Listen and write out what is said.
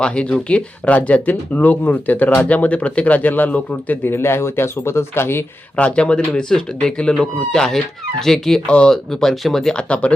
आहे जो की राज्यातील लोकनृत्य. तर राज्यामध्ये प्रत्येक राज्याला लोकनृत्य दिलेले आहे व त्यासोबतच काही राज्यामधील विशिष्ट देखील लोकनृत्य आहेत जे की परीक्षेमध्ये आतापर्यंत.